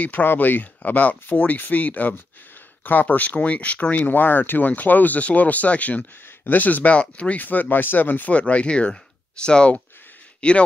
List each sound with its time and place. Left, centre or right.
0.0 s speech: left
8.3 s speech: left